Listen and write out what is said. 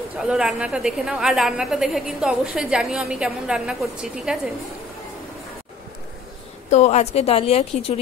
চলো রান্নাটা দেখে নাও, আর রান্নাটা দেখে কিন্তু অবশ্যই জানিও আমি কেমন রান্না করছি, ঠিক আছে? তো আজকে ডালিয়ার খিচুড়ি।